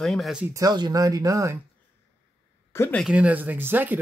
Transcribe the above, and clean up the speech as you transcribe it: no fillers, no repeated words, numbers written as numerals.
Fame, as he tells you, 99. Could make it in as an executive.